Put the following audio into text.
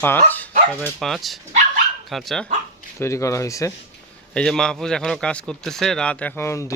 5, 6 by 5 খাঁচা তৈরি করা হয়েছে। এই যে মাহফুজ এখনও কাজ করতেছে, রাত এখন।